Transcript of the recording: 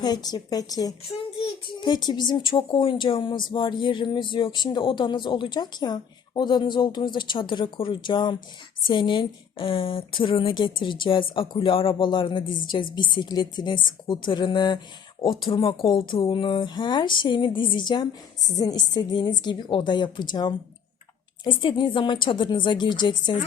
Peki, peki. Çünkü içinde Peki bizim çok oyuncağımız var, yerimiz yok. Şimdi odanız olacak ya. Odanız olduğunuzda çadırı kuracağım. Senin tırını getireceğiz. Akülü arabalarını dizeceğiz. Bisikletini, scooter'ını, oturma koltuğunu, her şeyini dizeceğim. Sizin istediğiniz gibi oda yapacağım. İstediğiniz zaman çadırınıza gireceksiniz.